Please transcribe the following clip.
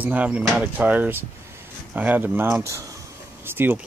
Doesn't have pneumatic tires. I had to mount steel.